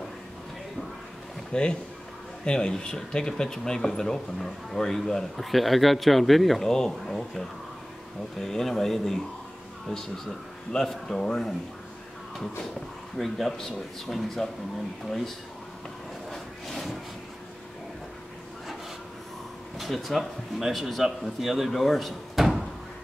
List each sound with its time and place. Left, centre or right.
1.5 s speech: centre
10.7 s speech: centre
13.2 s speech: centre
16.3 s a sound: centre
19.8 s speech: centre